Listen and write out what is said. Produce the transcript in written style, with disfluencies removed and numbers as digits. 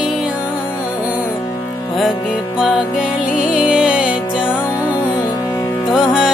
पग पग लिए जाऊं।